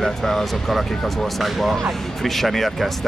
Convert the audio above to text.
Illetve azokkal, akik az országba frissen érkeztek.